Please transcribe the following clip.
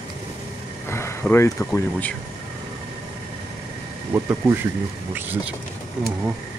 Рейд какой-нибудь. Вот такую фигню можете взять. Угу.